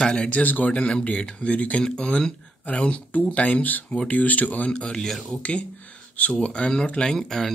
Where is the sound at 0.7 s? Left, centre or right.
Left.